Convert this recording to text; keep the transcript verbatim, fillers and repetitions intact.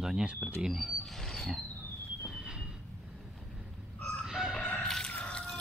Contohnya seperti ini ya.